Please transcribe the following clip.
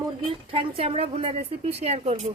মুরগির ঠ্যাং চামড়া ভুনা রেসিপি শেয়ার করব।